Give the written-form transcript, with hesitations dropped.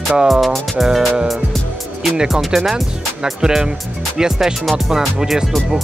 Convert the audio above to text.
To inny kontynent, na którym jesteśmy od ponad 22